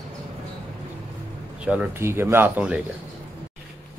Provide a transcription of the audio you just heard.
चलो ठीक है, मैं आता हूँ लेके।